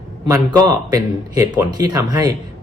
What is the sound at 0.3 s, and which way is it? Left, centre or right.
Speech, centre.